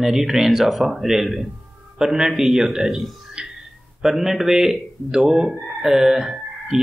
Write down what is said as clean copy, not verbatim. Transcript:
Trains of a railway. Permanent way ये होता है जी। परमानेंट वे दो।